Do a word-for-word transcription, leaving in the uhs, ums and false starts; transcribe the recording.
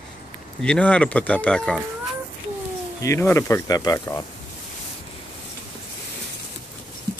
You know how to put that back on. You know how to put that back on.